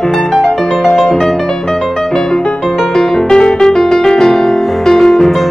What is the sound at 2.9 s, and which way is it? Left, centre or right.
Music, centre.